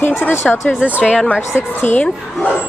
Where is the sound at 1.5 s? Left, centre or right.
Left.